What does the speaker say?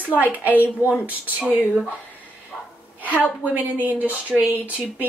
Like a want to help women in the industry to be